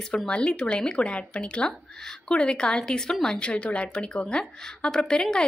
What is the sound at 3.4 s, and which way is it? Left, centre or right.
Speech, left.